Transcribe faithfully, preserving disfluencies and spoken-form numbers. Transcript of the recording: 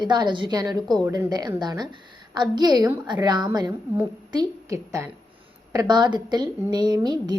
ഇത് ആലോചിക്കാനൊരു കോഡുണ്ട്. എന്താണ്? അഗ്യയും രാമനും മുക്തി കിട്ടാൻ. പ്രഭാതത്തിൽ നേമി.